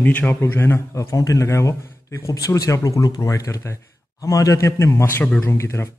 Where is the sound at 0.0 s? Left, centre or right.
Left.